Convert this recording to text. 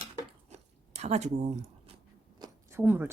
타가지고 소금물을.